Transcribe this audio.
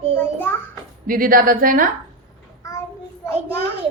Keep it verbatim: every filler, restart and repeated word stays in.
दीदी दादाच आहे ना?